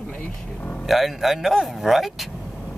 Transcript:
I know, right?